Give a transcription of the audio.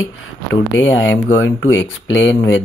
Today I am going to explain